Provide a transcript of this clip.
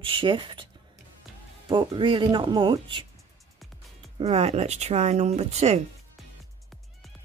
Shift, but really not much. Right, let's try number 2.